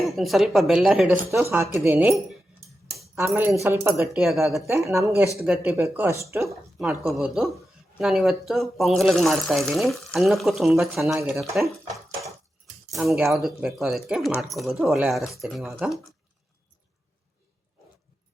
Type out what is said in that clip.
ಒಂದು ಸ್ವಲ್ಪ ಬೆಲ್ಲ ಹಿಡಿಸ್ತು ಹಾಕಿದ್ದೀನಿ. ಆಮೇಲೆ ಇನ್ನು ಸ್ವಲ್ಪ ಗಟ್ಟಿಯಾಗುತ್ತೆ. ನಮಗೆ ಎಷ್ಟು ಗಟ್ಟಿ ಬೇಕೋ ಅಷ್ಟು ಮಾಡ್ಕೋಬೋದು. ನಾನಿವತ್ತು ಪೊಂಗಲಿಗೆ ಮಾಡ್ತಾಯಿದ್ದೀನಿ. ಅನ್ನಕ್ಕೂ ತುಂಬ ಚೆನ್ನಾಗಿರುತ್ತೆ. ನಮ್ಗೆ ಯಾವುದಕ್ಕೆ ಬೇಕೋ ಅದಕ್ಕೆ ಮಾಡ್ಕೋಬೋದು. ಒಲೆ ಆರಿಸ್ತೀನಿ ಇವಾಗ.